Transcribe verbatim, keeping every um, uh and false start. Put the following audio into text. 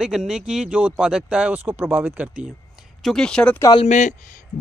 गन्ने की जो उत्पादकता है उसको प्रभावित करती हैं। क्योंकि शरद काल में।